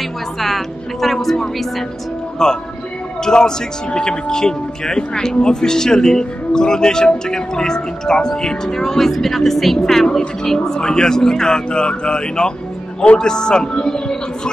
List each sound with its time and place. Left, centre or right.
0.4 s a woman's voice: centre
2.4 s speech: centre